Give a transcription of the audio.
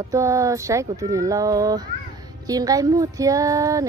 Tuaj saib kuv tus niam laus ci nqaij muag thiab.